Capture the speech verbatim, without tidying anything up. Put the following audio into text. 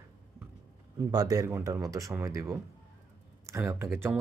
বা দেড় ঘন্টার মতো সময় দিব। আমি আপনাকে চমৎকার।